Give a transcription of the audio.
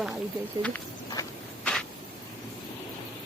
પણ આવી જાય છે.